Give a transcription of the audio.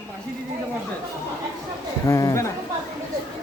হ্যাঁ।